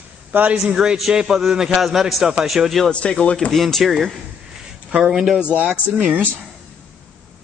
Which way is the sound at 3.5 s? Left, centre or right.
Centre.